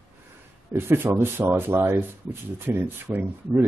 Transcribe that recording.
It fits on this size lathe, which is a 10-inch swing, really